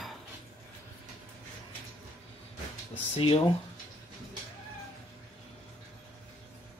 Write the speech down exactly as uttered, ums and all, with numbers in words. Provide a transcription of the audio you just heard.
The seal.